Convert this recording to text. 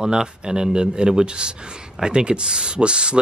enough, and then it would just, I think it was